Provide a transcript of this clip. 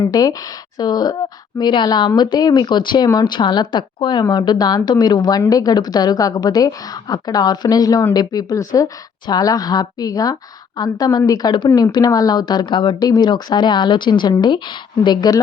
అంటే సో మీరు అలా అమ్మితే మీకు వచ్చే అమౌంట్ చాలా తక్కువ అమౌంట్. దాంతో మీరు వన్ డే గడుపుతారు. కాకపోతే అక్కడ ఆర్ఫనేజ్లో ఉండే పీపుల్స్ చాలా హ్యాపీగా అంతమంది కడుపు నింపిన వాళ్ళు అవుతారు. కాబట్టి మీరు ఒకసారి ఆలోచించండి. దగ్గరలో.